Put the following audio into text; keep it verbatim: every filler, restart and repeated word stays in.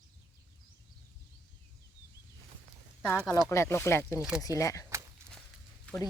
ตาก็ลอกแหลกลอกแหลกอยู่นี่จังซี่แหละ บ่ได้